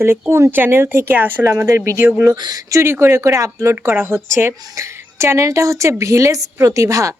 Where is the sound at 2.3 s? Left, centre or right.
Right.